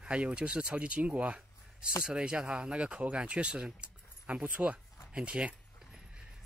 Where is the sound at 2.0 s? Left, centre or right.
Centre.